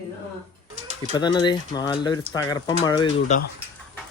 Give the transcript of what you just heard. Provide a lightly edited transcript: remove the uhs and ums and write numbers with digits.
ഇപ്പൊ തന്നെ ദേ നല്ലൊരു തകർപ്പൻ മഴ പെയ്തു കേട്ടാ.